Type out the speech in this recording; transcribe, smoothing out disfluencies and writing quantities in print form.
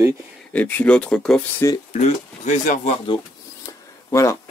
Et puis l'autre coffre, c'est le réservoir d'eau. Voilà.